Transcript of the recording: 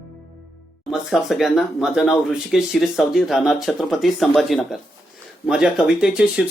नमस्कार सगळ्यांना. माझं नाव ऋषिकेश शिरीष सावजी, राहणार छत्रपती संभाजीनगर. माझ्या कवितेचे शीर्षक.